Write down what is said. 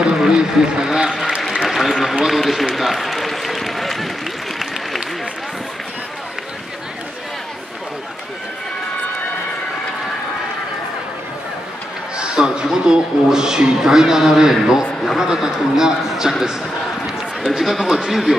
のレースでしたが、タイムの方はどうでしょうか。さあ、地元出身第7レーンの山形君が1着です。時間の方は10秒。